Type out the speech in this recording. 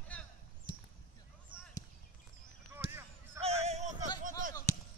Hey, one touch, one touch.